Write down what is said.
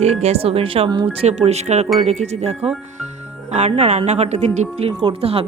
Gas oven সব মুছে পরিষ্কার করে রেখেছি দেখো। আর না রান্নাঘরটা দিন ডিপ ক্লিন করতে হবে।